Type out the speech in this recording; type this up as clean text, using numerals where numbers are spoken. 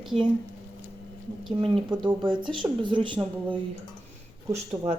Які мені подобаються, щоб зручно було їх куштувати.